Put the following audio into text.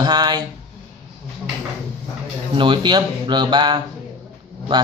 R2 nối tiếp R3 và.